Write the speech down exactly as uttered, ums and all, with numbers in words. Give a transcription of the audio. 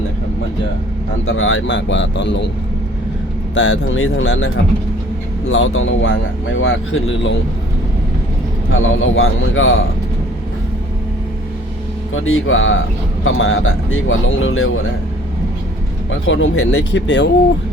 นะครับ มันจะอันตรายมากกว่าตอนลง แต่ทั้งนี้ทั้งนั้นนะครับ เราต้องระวังอ่ะ ไม่ว่าขึ้นหรือลง ถ้าเราระวังมันก็ ก็ดีกว่าประมาทอ่ะ ดีกว่าลงเร็วๆอะนะฮะ บางคนผมเห็นในคลิปเนี่ยโอ้